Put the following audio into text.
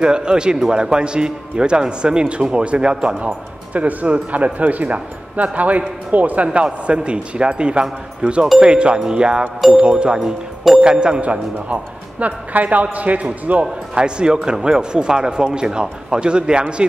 个恶性乳癌的关系，也会造成生命存活时间比较短哈。这个是它的特性啊。那它会扩散到身体其他地方，比如说肺转移啊、骨头转移或肝脏转移嘛哈。那开刀切除之后，还是有可能会有复发的风险哈。哦，就是良性。